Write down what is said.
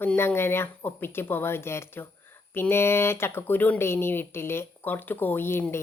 ഇന്നങ്ങനെ ഒപ്പിച്ച് പോവാൻ വിചാരിച്ചു. പിന്നെ ചക്കക്കുരു ഉണ്ട് ഇനി വീട്ടിൽ, കുറച്ച് കോഴിയുണ്ട്.